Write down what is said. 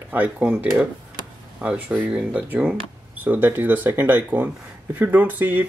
icon there. I'll show you in the zoom. So that is the second icon. If you don't see it,